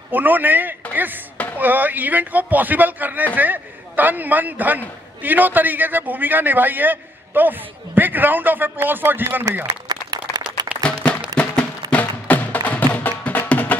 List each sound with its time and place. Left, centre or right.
0.1 s a man's voice: right
9.4 s speech: right
9.7 s applause: right
10.8 s music: centre